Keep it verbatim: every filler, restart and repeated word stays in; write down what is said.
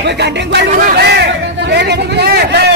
Kowe gandeng kowe lurah.